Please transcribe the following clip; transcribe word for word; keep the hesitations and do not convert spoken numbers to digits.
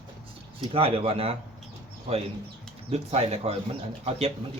สิคล้ายแบบว่านะ ค่อย ดึกใส่แล้วค่อยมันเขาเจ็บมัน